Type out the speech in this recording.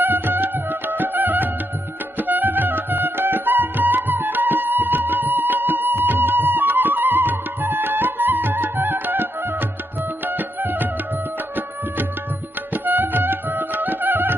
(no speech)